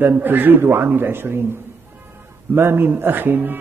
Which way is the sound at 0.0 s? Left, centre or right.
Right.